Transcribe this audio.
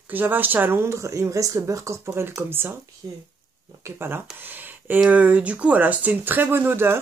Que j'avais acheté à Londres. Il me reste le beurre corporel comme ça, qui est pas là. Et du coup, voilà, c'était une très bonne odeur.